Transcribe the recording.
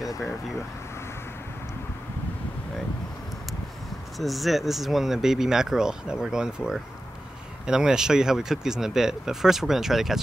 Get a better view. Alright. So this is it. This is one of the baby mackerel that we're going for. And I'm going to show you how we cook these in a bit. But first we're going to try to catch